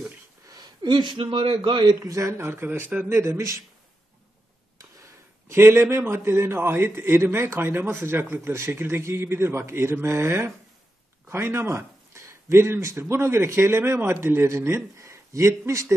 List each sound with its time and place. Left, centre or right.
0.8 s a man's voice: right
2.0 s speech: right
3.1 s speech: right
4.7 s speech: right